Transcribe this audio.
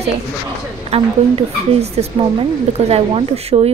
I'm going to freeze this moment because I want to show you.